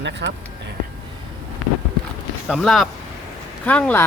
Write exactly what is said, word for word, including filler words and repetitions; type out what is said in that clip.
นะครับ สำหรับ ข้างหลัง